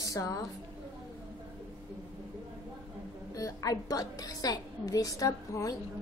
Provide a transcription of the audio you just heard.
Soft. I bought this at Vista Point.